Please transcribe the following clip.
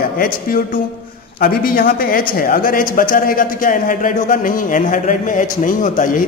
HPO2। अभी भी यहाँ पे H है, अगर H बचा रहेगा तो क्या एनहाइड्राइड होगा? नहीं, एनहाइड्राइड में H नहीं होता, यही।